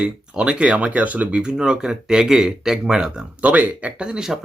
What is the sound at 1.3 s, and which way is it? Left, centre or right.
Speech, centre.